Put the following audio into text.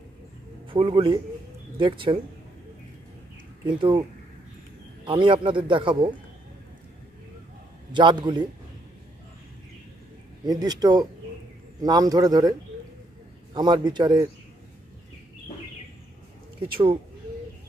ফুলগুলি দেখছেন, কিন্তু আমি আপনাদের দেখাবো জাতগুলি নির্দিষ্ট নাম ধরে ধরে। আমার বিচারে কিছু।